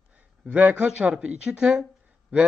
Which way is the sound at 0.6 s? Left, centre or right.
Centre.